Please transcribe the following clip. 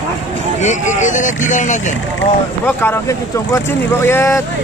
এ জায়গায় কি কারণ আছে? Bo karon khe chung bo chini bo ye.